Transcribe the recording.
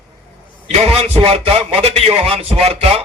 యోహాను సువార్త, మొదటి యోహాను సువార్త.